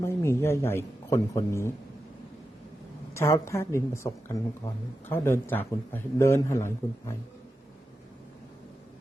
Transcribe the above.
ไม่มีเยื่อใยคนคนนี้ ชาวธาตุดินประสบกันมาก่อนเขาเดินจากคุณไป เดินหันหลังคุณไป